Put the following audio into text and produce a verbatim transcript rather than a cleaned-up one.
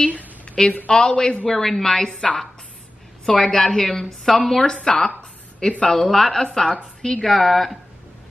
Is always wearing my socks. So I got him some more socks. It's a lot of socks. He got